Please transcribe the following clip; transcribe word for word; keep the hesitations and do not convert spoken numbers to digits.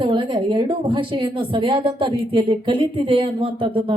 ಒಳಗೆ ಎರಡೂ ಭಾಷೆಯನ್ನು ಸರಿಯಾದಂಥ ರೀತಿಯಲ್ಲಿ ಕಲಿತಿದೆ ಅನ್ನುವಂಥದ್ದನ್ನು.